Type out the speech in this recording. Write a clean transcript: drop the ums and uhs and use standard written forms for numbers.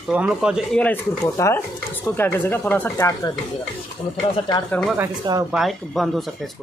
तो हम लोग का जो ये वाला स्क्रू होता है उसको क्या कीजिएगा, थोड़ा सा टाइट कर दीजिएगा। तो मैं थोड़ा सा टाइट करूँगा ताकि इसका बाइक बंद हो सकता है इसको।